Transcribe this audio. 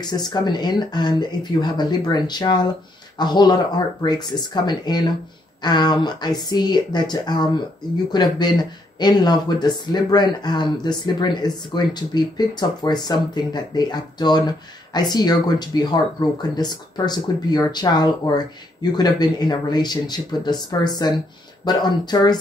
Is coming in, and if you have a Libran child, a whole lot of heartbreaks is coming in. I see that you could have been in love with this Libran. This Libran is going to be picked up for something that they have done. I see you're going to be heartbroken. This person could be your child, or you could have been in a relationship with this person. But on Thursday,